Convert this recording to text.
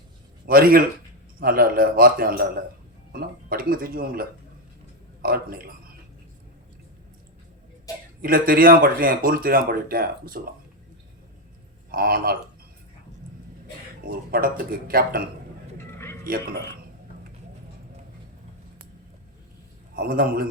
வரிகள் நல்லா இல்லை, வார்த்தை நல்லா இல்லை அப்படின்னா படிக்கும்போது தெரிஞ்சுக்கோங்கள, அவாய்ட் பண்ணிடலாம். இல்லை தெரியாமல் படிட்டேன், பொருள் தெரியாமல் படிட்டேன் அப்படின்னு சொல்லலாம். ஆனால் ஒரு படத்துக்கு கேப்டன் இயக்குனர், அவன் தான் முழு.